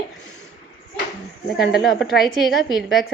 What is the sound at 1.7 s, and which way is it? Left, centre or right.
A woman's voice, centre.